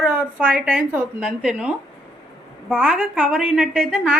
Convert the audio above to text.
or 5 times అవుతుంది అంతేను. బాగా cover అయినట్టయితే నాకు.